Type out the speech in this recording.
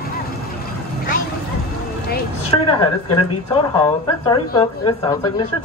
Straight ahead is going to be Toad Hall, but sorry folks, it sounds like Mr.